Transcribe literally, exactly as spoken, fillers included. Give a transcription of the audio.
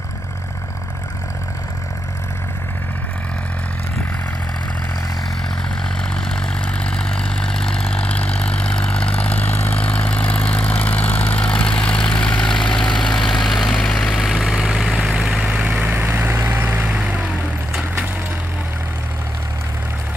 (no speech)